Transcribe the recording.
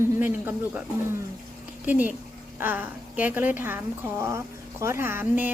แม่หนึ่งกับลูกก็อืม ทีนี้แกก็เลยถามขอถามแน่